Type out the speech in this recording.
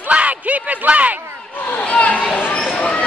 Leg! Keep his leg!